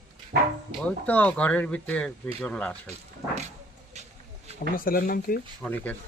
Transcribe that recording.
ওই তো ঘরের ভিতরে দুইজন লাশ হয়েছে। আপনার ছেলের নাম কি? অনেকের।